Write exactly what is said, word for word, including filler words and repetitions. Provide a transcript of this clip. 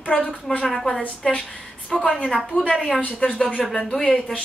Produkt można nakładać też spokojnie na puder i on się też dobrze blenduje i też